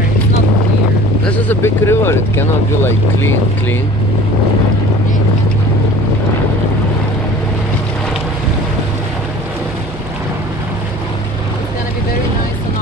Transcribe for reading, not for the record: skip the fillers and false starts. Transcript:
It's not clear. This is a big river. It cannot be like clean, clean. It's gonna be very nice on